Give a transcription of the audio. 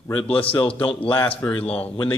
Red blood cells don't last very long. When they